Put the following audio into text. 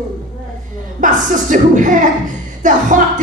My sister who had the heart.